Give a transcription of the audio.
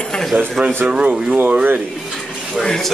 That's Prince Aru. You already.